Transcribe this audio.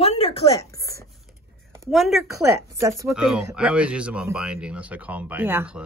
Wonder Clips. Wonder Clips. That's what they... Oh, I always use them on binding. That's why I call them binding clips.